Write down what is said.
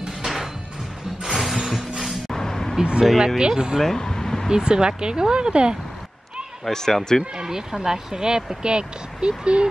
Is Ben je weer zo blij? Is er wakker geworden? Wat is hij aan het doen? Hij leert vandaag grijpen, kijk. Kiki.